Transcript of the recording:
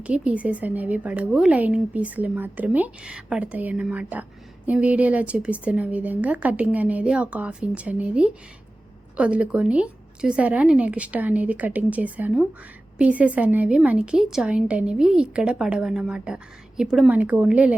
Pieces అనేవి పడవు, lining పీసులు మాత్రమే పడతాయి అన్నమాట. నేను వీడియోలో చూపిస్తున్న విధంగా కటింగ్ అనేది ఒక హాఫ్ ఇంచ్ అనేది వదులుకొని, చూసారా, నేను ఎక్స్ట్రా అనేది కటింగ్ చేశాను. పీసెస్ అనేవి మనకి జాయింట్ అనేవి ఇక్కడ పడవన్నమాట. ఇప్పుడు మనకి ఓన్లీ